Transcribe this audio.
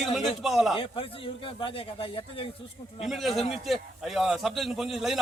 మంది చచ్చిపోవాలా? ఏ పరిస్థితి ఎవరికైనా బాధే కదా, ఎట్లా జరిగి చూసుకుంటున్నారు. ఇమీడియట్ గా స్పందిస్తే sub station phone చేసి లైన్.